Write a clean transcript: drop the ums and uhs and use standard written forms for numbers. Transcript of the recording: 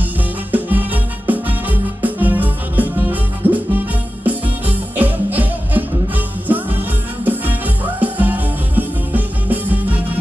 เอวเอวเอว